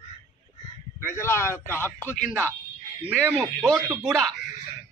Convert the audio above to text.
ప్రజల యొక్క హక్కు కింద మేము కోర్టు కూడా.